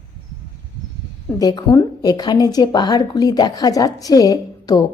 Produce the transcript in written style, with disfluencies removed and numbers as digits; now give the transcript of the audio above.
দেখুন, এখানে যে পাহাড়গুলি দেখা যাচ্ছে, তো।